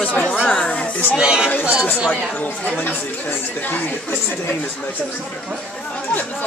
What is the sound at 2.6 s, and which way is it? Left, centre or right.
Speech, left.